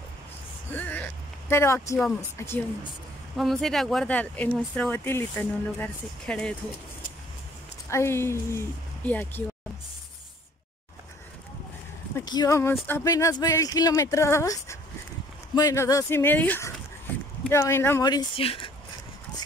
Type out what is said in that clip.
Pero aquí vamos, aquí vamos. Vamos a ir a guardar en nuestro botilito en un lugar secreto. Ay, y aquí vamos. Aquí vamos, apenas voy al kilómetro 2. Bueno, 2,5. Ya voy en la Mauricio.